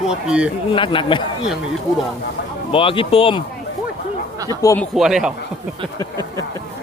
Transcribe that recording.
ตัวปี หนักหนักไหม นี่ยังหนีปูดอง บอกกี่ปมกี่ปมขัวแล้ว